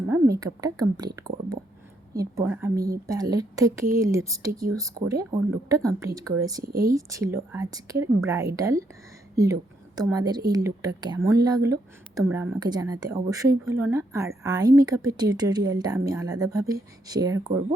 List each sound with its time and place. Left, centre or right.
0.1 s speech: centre
6.6 s speech: right
6.8 s speech: centre